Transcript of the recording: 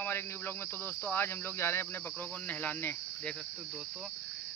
हमारे एक new blog में। तो दोस्तों आज हम लोग जा रहे हैं अपने बकरों को नहलाने। देख सकते हो दोस्तों।